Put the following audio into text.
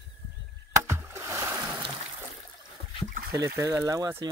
Se le pega el agua, señor.